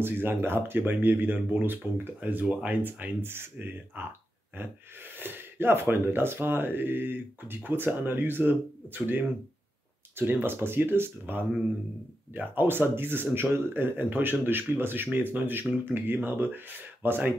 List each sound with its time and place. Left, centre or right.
0.0 s speech: right